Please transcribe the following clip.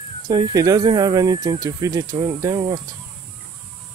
So if he doesn't have anything to feed it, then what?